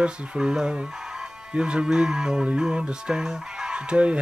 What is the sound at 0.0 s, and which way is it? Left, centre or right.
Speech, right.